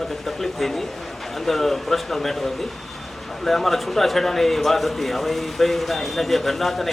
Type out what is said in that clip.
કંઈક તકલીફ થઈ હતી, અંદર પર્સનલ મેટર હતી, એટલે અમારા છૂટાછેડાની વાત હતી. હવે એ ભાઈ એના જે ઘરના હતા ને.